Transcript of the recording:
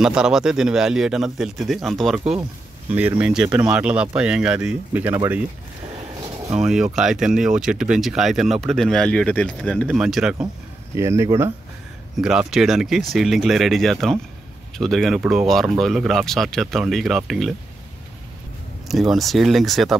తిన్న తర్వాతే దీని వాల్యూ ఏంటన్నది తెలుస్తుంది. అంతవరకు మీరు మేము చెప్పిన మాటలు తప్ప ఏం కాదు మీకు వినబడి. ఈ ఒక కాయ తిని ఓ చెట్టు పెంచి కాయ తిన్నప్పుడు దీని వాల్యూ ఏంటో తెలుస్తుంది అండి. ఇది మంచి రకం. ఇవన్నీ కూడా గ్రాఫ్ట్ చేయడానికి సీడ్లింగ్లు రెడీ చేస్తాం. చూద్దరు కానీ ఇప్పుడు ఒక వారం రోజుల్లో గ్రాఫ్ట్ స్టార్ట్ చేస్తామండి ఈ గ్రాఫ్టింగ్లు. ఇదిగోండి సీడ్లింగ్ సీతా.